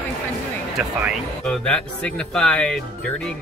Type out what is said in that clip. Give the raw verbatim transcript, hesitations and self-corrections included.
Defying. So that signified dirtying.